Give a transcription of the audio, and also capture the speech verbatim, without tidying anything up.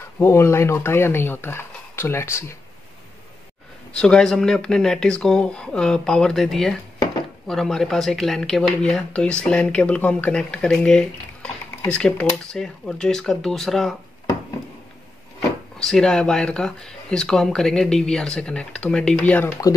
वो ऑनलाइन होता है या नहीं होता है। So let's see. So guys, हमने अपने नेटिस को पावर दे दी है और हमारे पास एक लैन केबल भी है। तो इस लैन केबल को हम कनेक्ट करेंगे इसके पोर्ट से, और जो इसका दूसरा सिरा है वायर का, इसको हम करेंगे D we are से कनेक्ट। तो मैं D we are आपको।